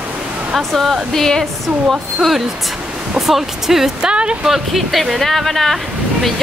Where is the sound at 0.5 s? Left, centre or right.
Centre.